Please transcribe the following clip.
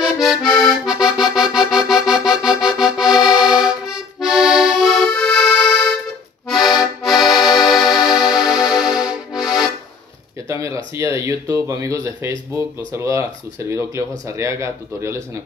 ¿Qué tal mi racilla de YouTube, amigos de Facebook? Los saluda su servidor Cleofas Arriaga, tutoriales en